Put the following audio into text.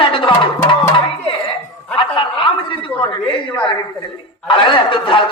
అంటుంది బాబు. అయితే అట్లా రామచంద్ర కోట వేలిన వారి తల్లి. అలాగే.